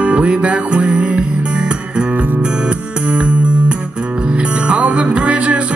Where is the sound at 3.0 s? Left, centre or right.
Right.